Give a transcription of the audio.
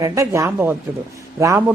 అంటే జాంబవంతుడు. రాముడు.